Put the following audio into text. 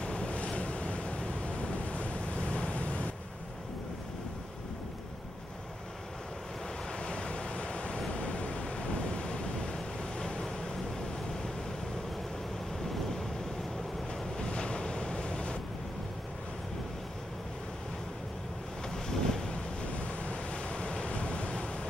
(no speech)